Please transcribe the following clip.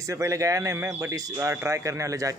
इससे पहले गया नहीं मैं, बट इस बार ट्राई करने वाले जाके।